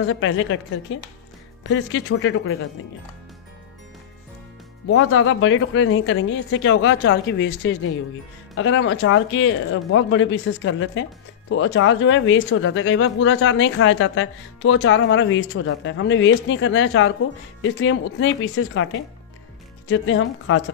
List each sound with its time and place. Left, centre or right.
0.0 s speech: left
4.9 s speech: left